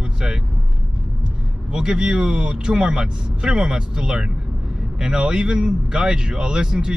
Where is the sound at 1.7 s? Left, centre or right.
Right.